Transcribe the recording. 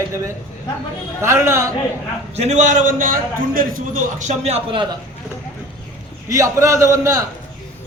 ಇದ್ದೇವೆ. ಕಾರಣ, ಜನಿವಾರವನ್ನ ತುಂಡರಿಸುವುದು ಅಕ್ಷಮ್ಯ ಅಪರಾಧ. ಈ ಅಪರಾಧವನ್ನ.